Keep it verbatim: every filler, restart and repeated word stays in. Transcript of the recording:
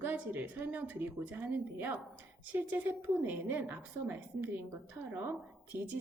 가지를 설명드리고자 하는데요. 실제 세포 내에는 앞서 말씀드린 것처럼